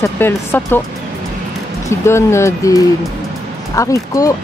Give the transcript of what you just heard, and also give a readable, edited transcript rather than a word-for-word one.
S'appelle Sato, qui donne des haricots.